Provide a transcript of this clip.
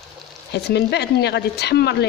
حيت من بعد ملي غادي تحمر.